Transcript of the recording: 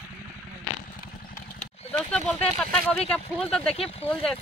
तो दोस्तों बोलते हैं पत्ता गोभी का फूल, तो देखिए फूल जैसा।